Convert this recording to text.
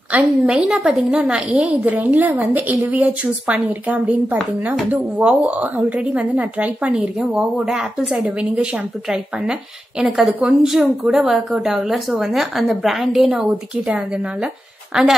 And மெயினாக பார்த்தீங்கன்னா நான் ஏன் இது ரெண்டில் வந்து எலிவியா சூஸ் பண்ணியிருக்கேன் அப்படின்னு பார்த்தீங்கன்னா வந்து வாவ் ஆல்ரெடி வந்து நான் ட்ரை பண்ணியிருக்கேன். வாவோட apple cider vinegar shampoo try பண்ணேன். எனக்கு அது கொஞ்சம் கூட ஒர்க் அவுட் ஆகலை. ஸோ வந்து அந்த பிராண்டே நான் ஒதுக்கிட்டேன் அதனால. அண்ட்